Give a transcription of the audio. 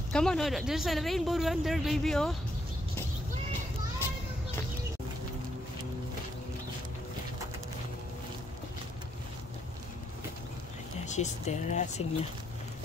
Come on, oh, there's a rainbow run there, baby, oh. Yeah, she's there, rasing niya.